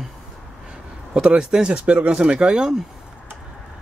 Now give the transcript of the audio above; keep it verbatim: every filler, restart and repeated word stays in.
Otra resistencia, espero que no se me caiga.